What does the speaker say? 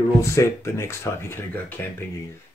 You're all set the next time you're going to go camping.